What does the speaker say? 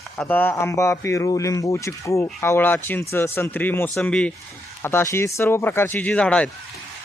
आता आंबा, पेरू, लिंबू, चिक्कू, आवळा, चिंच, संत्री, मोसंबी, आता अशी सर्व प्रकारची जी झाडं आहेत.